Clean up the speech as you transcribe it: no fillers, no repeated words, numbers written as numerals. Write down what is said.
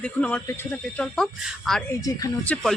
দেখুন আমার পেছনে পেট্রোল পাম্প, আর এই যে এখানে হচ্ছে।